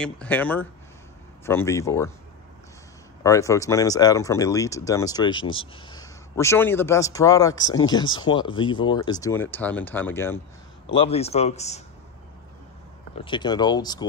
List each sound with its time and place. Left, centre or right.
0.0 s speech: centre
3.3 s speech: centre
11.0 s a man's voice: left
13.2 s speech: centre